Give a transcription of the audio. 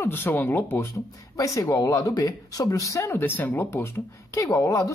Do seu ângulo oposto vai ser igual ao lado B sobre o seno desse ângulo oposto, que é igual ao lado